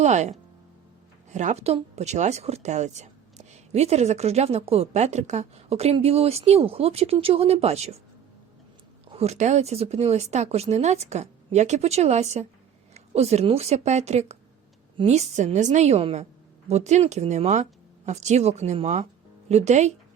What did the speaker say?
Раптом почалась хуртелиця. Вітер закружляв навколо Петрика, окрім білого снігу, хлопчик нічого не бачив. Хуртелиця зупинилась також зненацька, як і почалася. Озирнувся Петрик. Місце незнайоме. Будинків нема, автівок нема, людей.